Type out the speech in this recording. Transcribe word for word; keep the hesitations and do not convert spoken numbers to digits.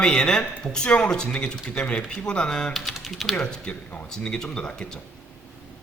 얘는 복수형으로 짓는 게 좋기 때문에 P보다는 people이라 짓게, 어, 짓는 게 좀 더 낫겠죠.